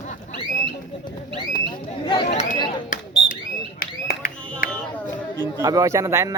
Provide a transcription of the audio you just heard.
अबे अशानं जाईन ना.